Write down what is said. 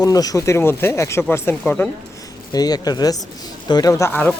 পূর্ণ সুতির মধ্যে 100% কটন এই একটা ড্রেস। তো এটার মধ্যে আরও।